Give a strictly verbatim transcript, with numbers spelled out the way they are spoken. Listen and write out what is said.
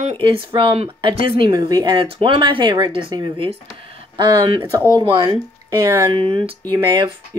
Is from a Disney movie, and it's one of my favorite Disney movies. Um, it's an old one, and you may have